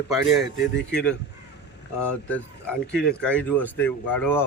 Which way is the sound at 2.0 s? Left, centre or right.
Centre.